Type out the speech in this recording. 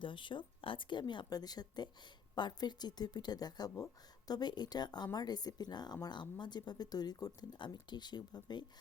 দর্শক, আজকে আমি আপনাদের সাথে পারফেক্ট চিতই পিঠা দেখাবো। তবে এটা আমার রেসিপি না, আমার আম্মা যেভাবে তৈরি করতেন আমি ঠিক সেভাবেই।